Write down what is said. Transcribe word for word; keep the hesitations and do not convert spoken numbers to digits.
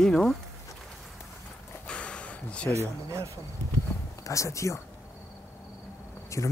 ¿No? Uf, en serio. Mira al fondo, mira al fondo. ¿Qué pasa, tío? Tío, no.